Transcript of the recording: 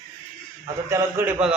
आता त्याला गडे बघा.